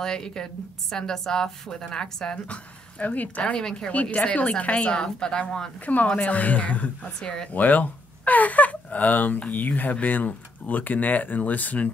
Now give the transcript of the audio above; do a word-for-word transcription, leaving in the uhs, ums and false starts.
Elliot, you could send us off with an accent. Oh, he I don't even care what you say to send can. us off, but I want. Come on, want something Elliot. Here. Let's hear it. Well, um, you have been looking at and listening.